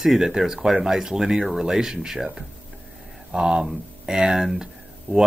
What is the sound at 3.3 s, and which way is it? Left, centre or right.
Speech, right.